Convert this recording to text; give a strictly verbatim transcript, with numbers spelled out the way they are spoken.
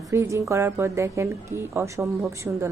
Freezing করার পর দেখেন কি অসম্ভব সুন্দর।